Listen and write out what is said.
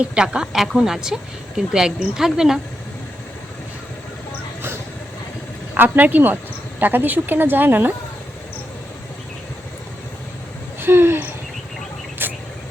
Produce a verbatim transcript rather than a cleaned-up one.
টাকা এখন আছে, কিন্তু একদিন থাকবে না। আপনার কি মত? টাকা দিয়ে সুখ কেনা যায় না, না? হুম।